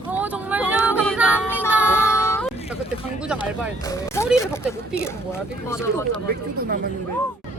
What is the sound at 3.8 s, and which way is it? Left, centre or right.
Speech, centre.